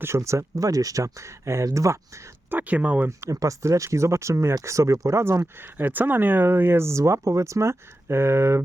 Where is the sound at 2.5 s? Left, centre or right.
Right.